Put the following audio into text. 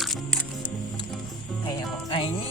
Ayo, ini.